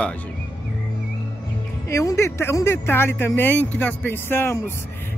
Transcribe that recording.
E um detalhe também que nós pensamos.